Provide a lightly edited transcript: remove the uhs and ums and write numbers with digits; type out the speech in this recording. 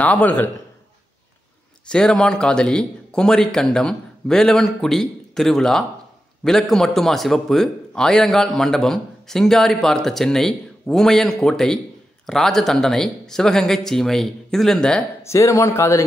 நாவல்கள்: சேரமான் காதலி, குமரி கண்டம், வேலவன்குடி திருவிழா, விளக்கு மட்டுமா சிவப்பு, ஆயிரங்கால் மண்டபம், சிங்காரி பார்த்த சென்னை, ஊமையன் கோட்டை, ராஜ தண்டனை, சிவகங்கை சீமை. இதில் இந்த சேரமான் காதலி.